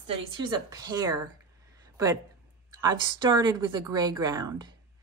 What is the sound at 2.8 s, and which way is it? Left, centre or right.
A woman's voice, centre.